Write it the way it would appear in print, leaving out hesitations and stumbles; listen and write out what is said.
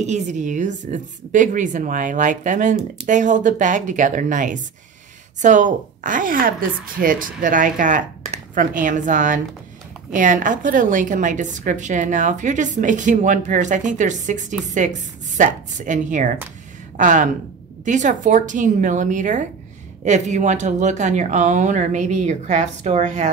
Easy to use. It's a big reason why I like them, and they hold the bag together nice. So I have this kit that I got from Amazon, and I'll put a link in my description. Now, if you're just making one purse, I think there's 66 sets in here. These are 14 millimeter. If you want to look on your own, or maybe your craft store has.